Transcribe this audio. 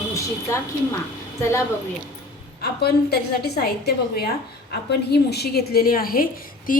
मुशीचा खिम्मा. चला बघूया. आपण त्याच्यासाठी साहित्य बघूया. आपण ही मुशी घेतलेली आहे, ती.